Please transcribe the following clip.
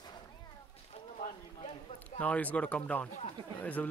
Now he's got to come down. There's a